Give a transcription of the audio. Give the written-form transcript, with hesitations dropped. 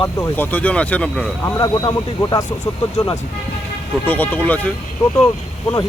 বাধ্য হয়েছি। কতজন আছেন আপনারা? আমরা মোটামুটি গোটা 70 জন আছি। টোটো কতগুলো আছে? টোটো কোনো।